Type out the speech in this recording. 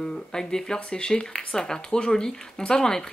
avec des fleurs séchées, ça va faire trop joli. Donc ça j'en ai pris.